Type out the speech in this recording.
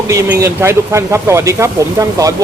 ดีมีเงินใช้ทุกท่านครับ สวัสดีครับ ผมช่างสอน